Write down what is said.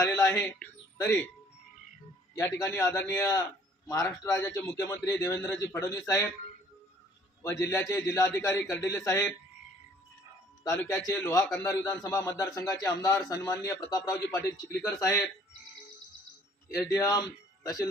झालेला आहे. तरी या ठिकाणी आदरणीय महाराष्ट्र राज्याचे मुख्यमंत्री देवेंद्रजी फडणवीस साहेब व जिल्ह्याचे जिल्हाधिकारी कर्डिले साहेब, तालुक्याचे लोहा कंधार विधानसभा मतदारसंघाचे आमदार सन्माननीय प्रतापरावजी पाटील चिखलीकर साहेब, SDM तहसील.